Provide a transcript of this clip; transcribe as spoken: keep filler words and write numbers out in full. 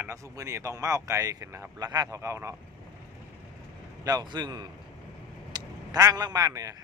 เนาะซุมื้อนี้ต้องมาเอาไกลขึ้นนะครับ ราคาเท่าเก่าเนาะ แล้วซึ่ง ทางหลังบ้านเนี่ย